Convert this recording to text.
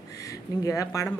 நீங்கள் படம்.